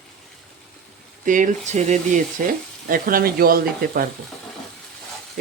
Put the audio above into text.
তেল ছেড়ে দিয়েছে, এখন আমি জল দিতে পারবো।